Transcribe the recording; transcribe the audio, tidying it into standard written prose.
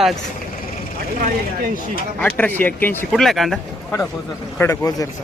आज 1881. कुठला आहे कांदा? खडक ओझरचा.